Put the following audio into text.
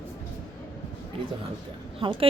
এই তো হালকা। হালকা।